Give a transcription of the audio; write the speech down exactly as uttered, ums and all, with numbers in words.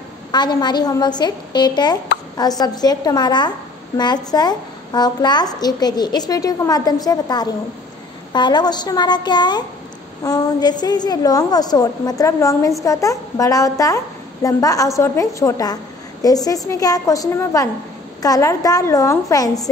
आज हमारी homework sheet eight है और सब्जेक्ट हमारा मैथ्स है और क्लास you के जी। इस वीडियो के माध्यम से बता रही हूँ। पहला क्वेश्चन हमारा क्या है, जैसे इसे लॉन्ग और शॉर्ट, मतलब लॉन्ग मीन्स क्या होता है, बड़ा होता है, लंबा, और शॉर्ट मीन्स छोटा। जैसे इसमें क्या है, question number one, colour the long pencil.